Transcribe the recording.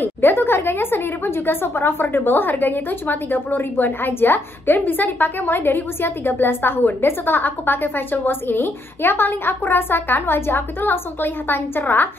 Dan untuk harganya sendiri pun juga super affordable, harganya itu cuma 30 ribuan aja dan bisa dipakai mulai dari usia 13 tahun. Dan setelah aku pakai facial wash ini, yang paling aku rasakan wajah aku itu langsung kelihatan cerah.